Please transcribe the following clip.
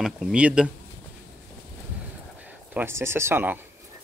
Na comida. Então é sensacional.